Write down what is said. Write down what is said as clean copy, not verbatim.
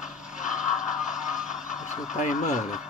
Where's the timer?